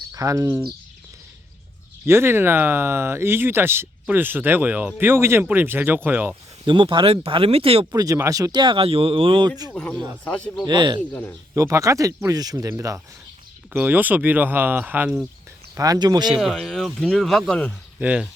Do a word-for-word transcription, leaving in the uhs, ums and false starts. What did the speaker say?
한 열일이나 이 주 있다 시- 뿌릴 수도 되고요. 비 오기 전에 뿌리면 제일 좋고요. 너무 바로, 바로 밑에 요 뿌리지 마시고 떼어가지고 요, 요, 사십오 예. 바퀴니까네. 요 바깥에 뿌려주시면 됩니다. 그 요소비로 한, 한 반 주먹씩. 예, 비닐 밖을. 예.